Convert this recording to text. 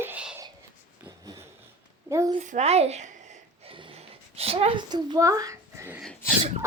Я не знаю. Ще два.